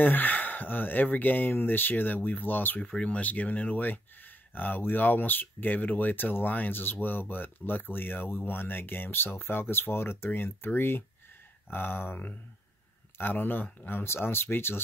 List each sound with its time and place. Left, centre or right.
0.0 s speech: left